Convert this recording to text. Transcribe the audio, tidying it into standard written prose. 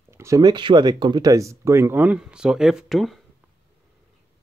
So make sure the computer is going on. So F2.